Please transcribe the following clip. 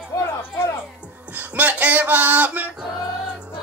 Pull up, pull up. Mi ever have mi.